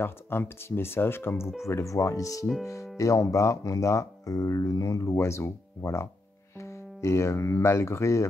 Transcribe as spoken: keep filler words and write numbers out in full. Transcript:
Un petit message comme vous pouvez le voir ici, et en bas on a euh, le nom de l'oiseau, voilà. Et euh, malgré